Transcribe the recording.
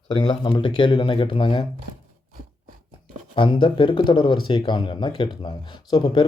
சரிங்களா? நம்மள்ட்ட கேள்வியில் என்ன கேட்டிருந்தாங்க? அந்த பெருக்கு தொடர் வரிசையை காண்கன்னு தான் கேட்டிருந்தாங்க. ஸோ இப்போ.